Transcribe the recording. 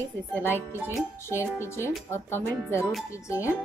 इसे लाइक कीजिए, शेयर कीजिए और कमेंट ज़रूर कीजिए।